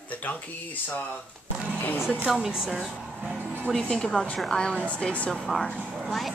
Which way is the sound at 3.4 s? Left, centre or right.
Right.